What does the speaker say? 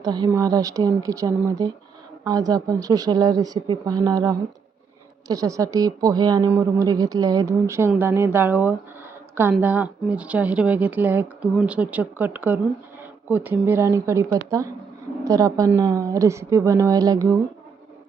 आहे महाराष्ट्रीयन किचनमध्ये. आज आपण सुशेला रेसिपी पाहणार आहोत. त्याच्यासाठी पोहे आणि मुरमुरे घेतले आहे धुवून, शेंगदाणे, डाळ, कांदा, मिरच्या हिरव्या घेतल्या आहेत धुवून स्वच्छ कट करून, कोथिंबीर आणि कढीपत्ता. तर आपण रेसिपी बनवायला घेऊ.